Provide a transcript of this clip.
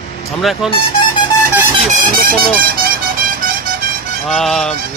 আমরা এখন দেখছি অন্য কোনো।